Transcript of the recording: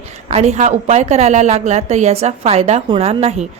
आणि हा उपाय करायला लागला तर याचा फायदा होणार नाही.